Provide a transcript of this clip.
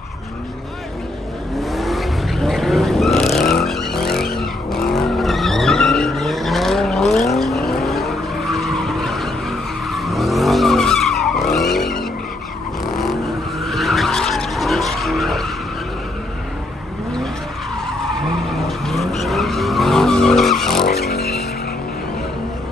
(no speech)